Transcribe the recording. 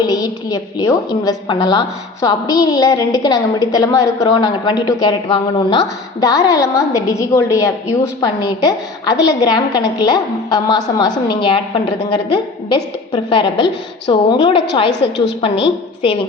இல்லை ETFலேயோ இன்வெஸ்ட் பண்ணலாம். ஸோ அப்படி இல்லை ரெண்டுக்கு நாங்கள் மிடித்தலமாக இருக்கிறோம், நாங்கள் 22 கேரட் வாங்கணுன்னா தாராளமாக இந்த டிஜிகோல்டு ஆப் யூஸ் பண்ணிவிட்டு அதில் கிராம் கணக்கில் மாதம் மாதம் நீங்கள் ஆட் பண்ணுறதுங்கிறது best preferable. So உங்களோட சாய்ஸை சூஸ் பண்ணி சேவிங்ஸ்.